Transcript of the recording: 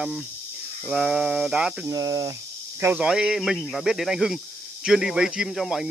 Và đã từng theo dõi mình và biết đến anh Hưng chuyên đi vấy chim cho mọi người.